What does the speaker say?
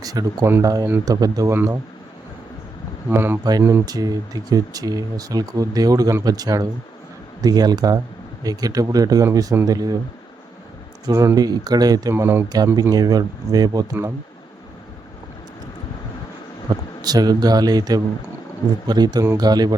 Side కొండ ఎంత పెద్దగా ఉందో. మనం పైనుంచి దిగి వచ్చి అసలు దేవుడు కనిపించాడు దిగాక. ఎక్కేటప్పుడు ఎటు కనిపిస్తుందో తెలియదు. చూడండి, ఇక్కడే అయితే మనం క్యాంపింగ్ వేయబోతున్నాం. పచ్చగా గాలి అయితే విపరీతంగా గాలి.